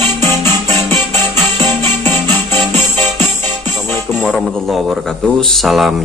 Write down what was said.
Assalamualaikum warahmatullahi wabarakatuh. Salam.